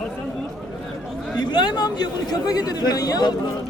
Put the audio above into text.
İbrahim amca bunu köpek ederim ben ya.